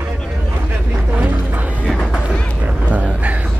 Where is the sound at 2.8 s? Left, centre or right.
Centre.